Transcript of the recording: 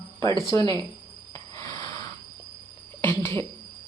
പഠിച്ചോനെ, എന്റെ.